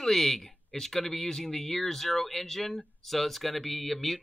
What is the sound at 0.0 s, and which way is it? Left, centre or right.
Speech, centre.